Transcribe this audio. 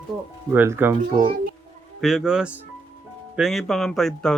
Po. Welcome po. Kuya Gus, pengi pa nga 5,000.